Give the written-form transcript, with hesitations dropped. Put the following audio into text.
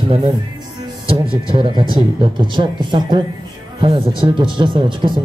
면은 조금씩 저희랑 같이 이렇게 추억도 쌓고 하면서 즐겨주셨으면 좋겠습니다.